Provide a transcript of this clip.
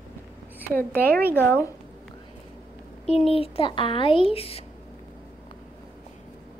So there we go. You need the eyes.